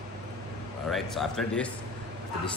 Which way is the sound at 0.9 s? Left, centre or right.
Centre.